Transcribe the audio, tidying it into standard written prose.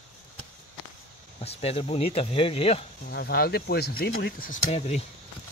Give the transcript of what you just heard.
Umas pedras bonitas, verdes aí, ó. Vou lavar depois, bem bonitas essas pedras aí.